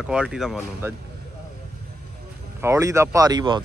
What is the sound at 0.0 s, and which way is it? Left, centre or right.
Speech, centre.